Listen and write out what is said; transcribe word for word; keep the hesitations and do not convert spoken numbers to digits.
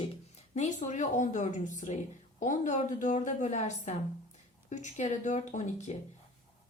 Neyi soruyor? on dördüncü sırayı. on dördü dörde bölersem üç kere dört on iki.